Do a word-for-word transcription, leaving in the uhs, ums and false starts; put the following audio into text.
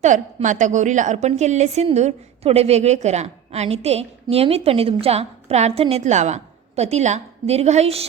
तर माता गौरीला अर्पण केलेले सिंदूर थोडे वेगळे करा आणि ते नियमितपणे तुमच्या प्रार्थनेत लावा. पतीला दीर्घायुष्य.